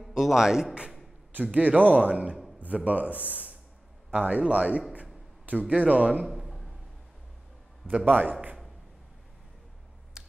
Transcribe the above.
Like to get on the bus. I like to get on the bike.